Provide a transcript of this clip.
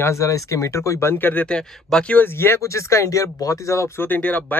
यहाँ जरा इसके मीटर को ही बंद कर देते हैं। बाकी बस ये है कुछ इसका इंटीरियर, बहुत ही ज्यादा खूबसूरत इंटीरियर। आप।